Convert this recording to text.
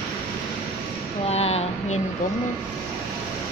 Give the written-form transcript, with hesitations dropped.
Wow, nhìn cũng.